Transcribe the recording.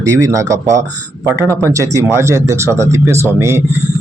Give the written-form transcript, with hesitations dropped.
D V Nagappa, ಪಟ್ಟಣ ಪಂಚಾಯತಿ ಮಾಜಿ ಅಧ್ಯಕ್ಷರಾದ ತಿಪ್ಪೇಸ್ವಾಮಿ.